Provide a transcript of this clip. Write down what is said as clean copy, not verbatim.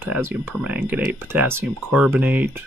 Potassium permanganate, potassium carbonate.